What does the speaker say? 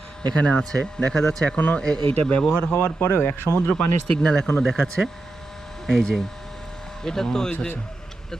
এখানে আছে, দেখা যাচ্ছে এখনো এইটা ব্যবহার হওয়ার পরেও এক সমুদ্র পানির সিগন্যাল এখনো দেখাচ্ছে। এই যে এটা তো ওই যে এটা।